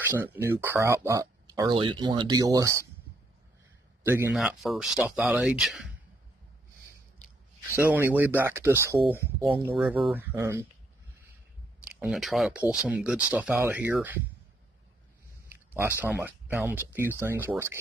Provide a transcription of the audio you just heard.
New crap that I really didn't want to deal with digging that for stuff that age. So anyway, back this hole along the river, and I'm going to try to pull some good stuff out of here. Last time I found a few things worth